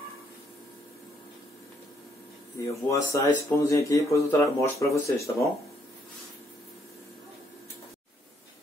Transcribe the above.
E eu vou assar esse pãozinho aqui e depois eu mostro pra vocês, tá bom?